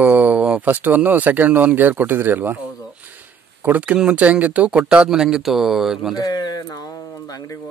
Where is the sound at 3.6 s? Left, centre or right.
Right; by 6.2 s centre.